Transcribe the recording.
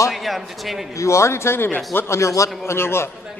Yeah, I'm detaining you. You are detaining me. Yes. What under what? Under what?